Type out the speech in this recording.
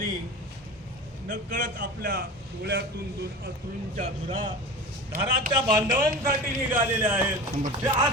नकळत आपल्या डोळ्यातून दोन अश्रूंच्या धारा त्या बांधवांसाठी निघालेल्या आहेत. हे.